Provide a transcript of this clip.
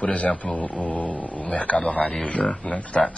Por exemplo, o mercado a varejo, né, que está